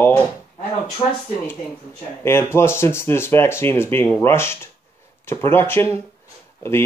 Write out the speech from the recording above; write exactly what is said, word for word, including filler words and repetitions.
I don't trust anything from China. And plus, since this vaccine is being rushed to production, the